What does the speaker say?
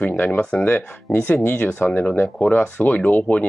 になりますんで、2023年のね、これはすごい朗報に。